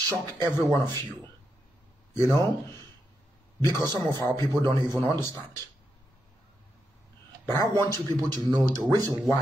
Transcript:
Shock every one of you, because some of our people don't even understand. But I want you people to know the reason why.